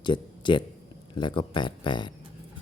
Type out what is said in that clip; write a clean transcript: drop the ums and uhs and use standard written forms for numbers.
77 และก็ 88